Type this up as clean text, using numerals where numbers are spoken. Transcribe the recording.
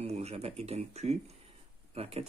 موجبة، إذا Q راه.